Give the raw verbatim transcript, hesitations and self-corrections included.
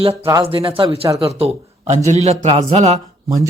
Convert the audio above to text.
त्रास देण्याचा विचार करतो. अंजलीला त्रास झाला म्हणजे.